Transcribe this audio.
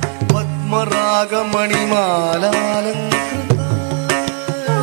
ಪದ್ಮರಾಗಮಣಿಮಾಲಾಲಂಕೃತ.